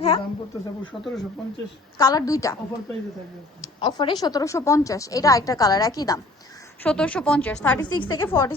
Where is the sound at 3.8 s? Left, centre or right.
Centre.